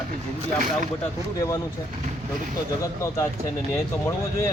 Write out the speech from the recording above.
આખી જિંદગી આપણે આવું બટા થોડું રહેવાનું છે. ખેડૂત તો જગતનો તાજ છે ને ન્યાય તો મળવો જોઈએ.